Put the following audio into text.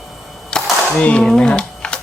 นี่เห็นไหมฮะ